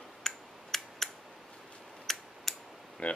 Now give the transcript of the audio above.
Then